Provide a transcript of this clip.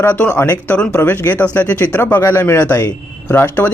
अनेक तरुण प्रवेश घेत असल्याचे चित्र बघायला मिळत आहे. राष्ट्रवादी.